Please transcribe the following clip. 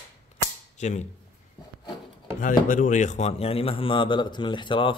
جميل. هذه ضروري يا اخوان، يعني مهما بلغت من الاحتراف.